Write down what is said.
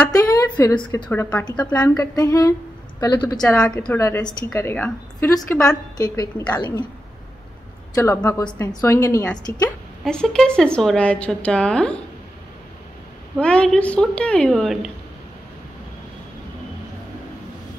आते हैं, फिर उसके थोड़ा पार्टी का प्लान करते हैं। पहले तो बेचारा आके थोड़ा रेस्ट ही करेगा, फिर उसके बाद केक वेक निकालेंगे। चलो अब भगोसते हैं, सोएंगे नहीं आज, ठीक है? ऐसे कैसे सो रहा है छोटा? Why are you so tired?